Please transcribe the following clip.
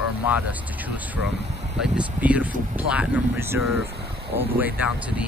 Armadas to choose from, like this beautiful Platinum Reserve all the way down to the